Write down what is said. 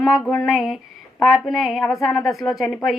దుర్మార్గుడినై పాపినై అవసాన దశలో చనిపోయి.